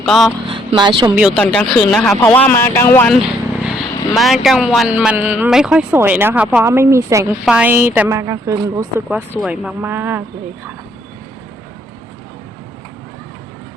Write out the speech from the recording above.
ก็มาชมวิวตอนกลางคืนนะคะ เพราะว่ามากลางวันมันไม่ค่อยสวยนะคะ เพราะว่าไม่มีแสงไฟแต่มากลางคืนรู้สึกว่าสวยมากๆเลยค่ะ